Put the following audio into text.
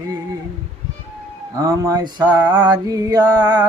আমায় সারিয়া।